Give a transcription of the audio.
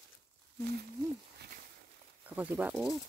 เขาก็สิว่า โอ้